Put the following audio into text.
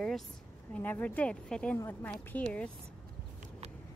I never did fit in with my peers.